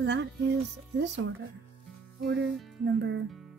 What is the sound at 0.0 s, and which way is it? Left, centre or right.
Music, right.